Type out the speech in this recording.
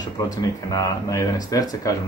Protivnike na 11 terce, kažem.